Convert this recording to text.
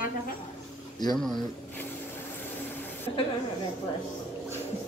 Yeah, man.